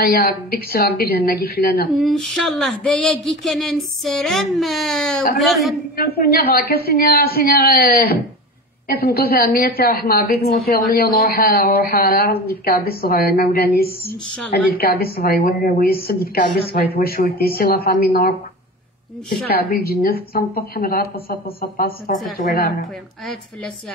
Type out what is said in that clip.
Ya Rebbi, kkes Rebbi lhemm-agi fell-aneɣ. Ncallah, d ayagi kan ad nessaram, u daɣen. Sonia, bɣiɣ kan s-iniɣ i tmeṭṭut ɛemmi, ad tt-iṛḥem Rebbi, temmut iḍelli, ur nruḥ ara, ur nruḥ ara, ad d-yefk Rebbi ṣṣber i imawlan-is. Ncallah. Ad d-yefk Rebbi ṣṣber i warraw-is, ad d-yefk Rebbi ṣṣber i twacult-is, i la famille-nneɣ akk. Ad d-yefk Rebbi lǧennet, d tameṭṭut ḥemmleɣ aṭas, aṭas, aṭas, truḥ ur tt-walaɣ ara. Ad fell-as.